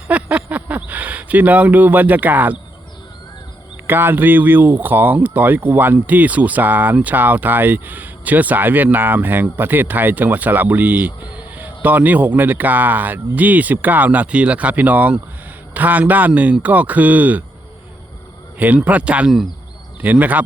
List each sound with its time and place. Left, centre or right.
0.1 s a sound: centre
0.5 s speech: right
3.8 s speech: right
18.6 s speech: right